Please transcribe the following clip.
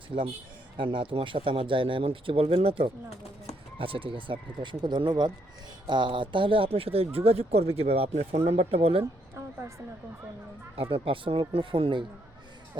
ছিলাম আর না তোমার সাথে আমার যায় না, এমন কিছু বলবেন না তো? না, বলবেন। আচ্ছা ঠিক আছে, আপনাকে অসংখ্য ধন্যবাদ। তাহলে আপনার সাথে যোগাযোগ করবে কীভাবে? আপনার ফোন নাম্বারটা বলেন। আমার পার্সোনাল কোনো ফোন নেই। আপনার পার্সোনাল কোনো ফোন নেই? না।